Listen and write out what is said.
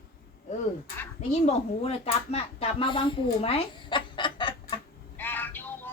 เออ ได้ยินบอกหูเลยกลับมาวังปู่ไหม กลับอยู่